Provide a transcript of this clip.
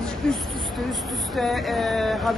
Üst üste üst üste.